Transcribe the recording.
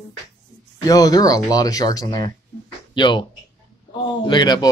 Yo, there are a lot of sharks in there. Yo, look at that boy.